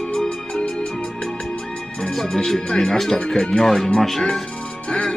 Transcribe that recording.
I ain't seen that shit in a minute. I started cutting yards in my shit.